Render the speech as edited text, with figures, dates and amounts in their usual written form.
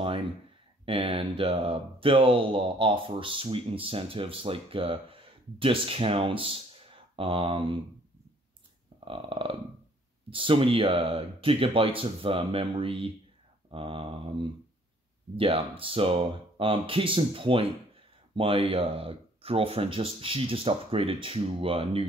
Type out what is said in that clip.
And they'll offer sweet incentives like discounts, so many gigabytes of memory. Yeah, so case in point, my girlfriend just upgraded to new.